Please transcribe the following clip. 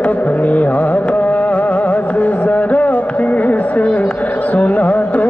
अपनी आवाज जरा फिर से सुना दो।